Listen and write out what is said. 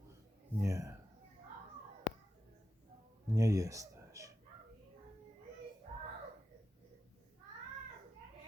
Nie. Nie jesteś.